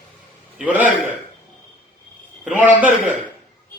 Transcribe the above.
இவர் தான் இருக்கிறார், திருமாவளவன் தான் இருக்கிறார்.